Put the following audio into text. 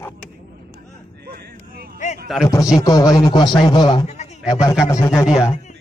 Dari Persiko kali ini kuasai bola, lebarkan saja dia.